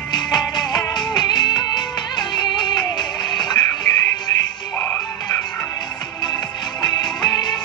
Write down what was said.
And a Happy New Year.